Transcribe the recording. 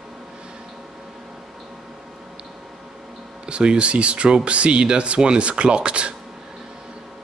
So you see strobe C, that's one is clocked.